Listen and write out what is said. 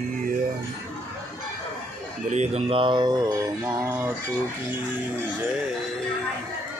बोलिए गंगा मातु की जय।